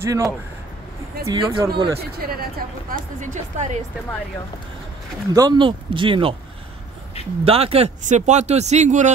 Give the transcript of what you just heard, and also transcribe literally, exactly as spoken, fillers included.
Gino Iorgulescu. Ce cerere ați avut astăzi? În ce stare este Mario? Domnul Gino, dacă se poate o singură